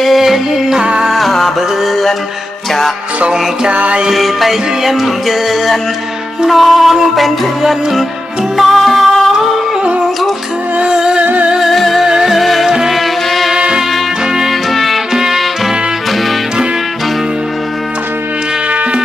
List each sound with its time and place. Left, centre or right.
0.2 s music: centre
3.7 s music: right
4.1 s music: centre
10.8 s music: centre
11.6 s music: centre
12.6 s music: centre
12.9 s music: centre
13.6 s music: right
14.5 s music: centre